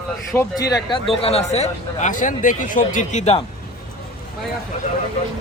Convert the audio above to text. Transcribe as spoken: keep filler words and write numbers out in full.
সবজির একটা দোকান আছে, আসেন দেখি সবজির কি দাম।